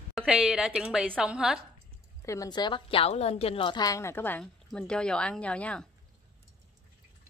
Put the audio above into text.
Sau khi đã chuẩn bị xong hết thì mình sẽ bắt chảo lên trên lò than nè các bạn. Mình cho dầu ăn vào nha.